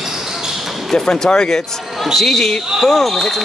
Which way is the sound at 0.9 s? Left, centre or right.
Left.